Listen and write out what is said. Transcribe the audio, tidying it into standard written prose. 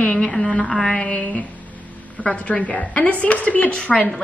And then I forgot to drink it. And this seems to be a trend.